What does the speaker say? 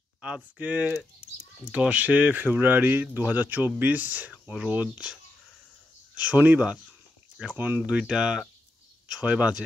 আজকে 10শে ফেব্রুয়ারি 2024 রোজ শনিবার, এখন 2টা 6 বাজে।